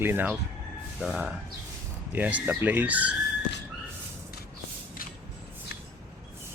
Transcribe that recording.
Clean out the place.